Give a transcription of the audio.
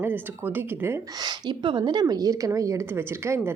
Just கொதிக்குது. இப்போ வந்து நம்ம ஏற்கனவே எடுத்து வச்சுருக்க இந்த